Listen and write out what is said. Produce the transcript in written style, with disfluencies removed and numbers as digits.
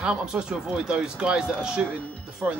I'm supposed to avoid those guys that are shooting, throwing.